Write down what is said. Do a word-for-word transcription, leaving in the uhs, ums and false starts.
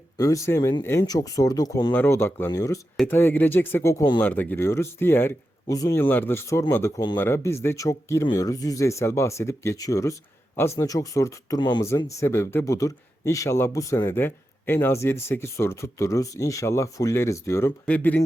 Ö S Y M'nin en çok sorduğu konulara odaklanıyoruz. Detaya gireceksek o konularda giriyoruz. Diğer uzun yıllardır sormadığı konulara biz de çok girmiyoruz. Yüzeysel bahsedip geçiyoruz. Aslında çok soru tutturmamızın sebebi de budur. İnşallah bu senede en az yedi sekiz soru tuttururuz. İnşallah fulleriz diyorum. Ve birinci